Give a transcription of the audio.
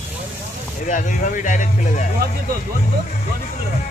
এই দেখ, এইভাবেই ডাইরেক্ট ফেলে দেয়।